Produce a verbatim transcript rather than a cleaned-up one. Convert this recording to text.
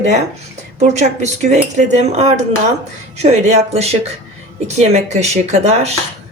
Burçak bisküvi ekledim. Ardından şöyle yaklaşık iki yemek kaşığı kadar.